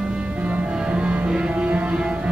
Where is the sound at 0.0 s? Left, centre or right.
Centre.